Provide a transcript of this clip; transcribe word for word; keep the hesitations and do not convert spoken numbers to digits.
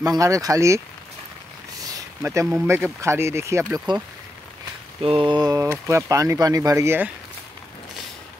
बंगाल का खाड़ी, मतलब मुंबई के खाड़ी। देखिए आप लोग को तो पूरा पानी पानी भर गया है।